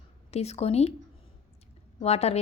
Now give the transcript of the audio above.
తీసుకొని వాటర్.